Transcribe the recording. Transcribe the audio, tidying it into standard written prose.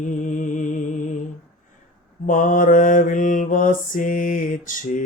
മറവിൽ വസിച്ചിടും.